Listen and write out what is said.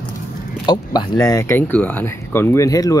Ốc bản lề cánh cửa này còn nguyên hết luôn.